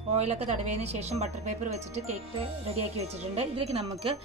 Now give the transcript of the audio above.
ഓയിലൊക്കെ തടവിയതിന് ശേഷം butter paper വെച്ചിട്ട് കേക്ക് റെഡിയാക്കി വെച്ചിട്ടുണ്ട്. ഇതിലേക്ക് നമുക്ക്